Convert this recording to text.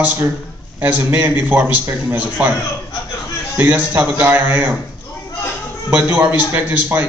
Oscar as a man before I respect him as a fighter. Because that's the type of guy I am. But do I respect his fight?